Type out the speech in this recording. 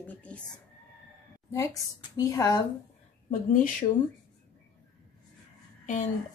Diabetes. Next, we have magnesium and